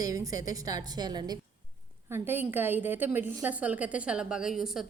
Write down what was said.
Savings అయితే start చేయాలండి. అంటే ఇంకా ఇదైతే మిడిల్ క్లాస్ వాళ్ళకైతే చాలా బాగా యూస్ అవుతుంది.